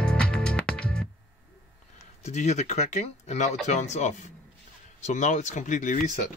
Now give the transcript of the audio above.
Did you hear the cracking? And now it turns off. So now it's completely reset.